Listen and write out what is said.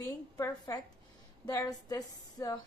Being perfect, there's this